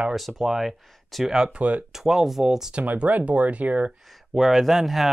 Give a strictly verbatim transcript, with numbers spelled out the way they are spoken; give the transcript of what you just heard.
Power supply to output twelve volts to my breadboard here, where I then have